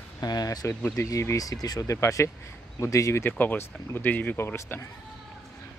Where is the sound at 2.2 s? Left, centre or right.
Left.